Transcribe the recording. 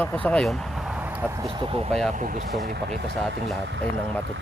Ko sa ngayon at gusto ko, kaya ko gustong ipakita sa ating lahat ay nang matuto.